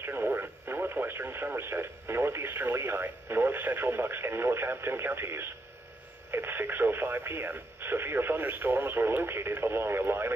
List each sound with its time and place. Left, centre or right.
0.0 s speech: right